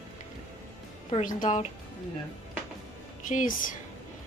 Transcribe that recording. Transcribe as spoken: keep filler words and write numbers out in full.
Person's out. Yeah. Jeez.